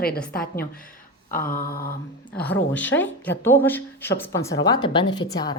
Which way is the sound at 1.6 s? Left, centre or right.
Left.